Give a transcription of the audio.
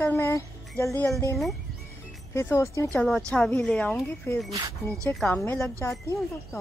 मैं जल्दी जल्दी में फिर सोचती हूँ चलो अच्छा अभी ले आऊँगी, फिर नीचे काम में लग जाती हूँ दोस्तों।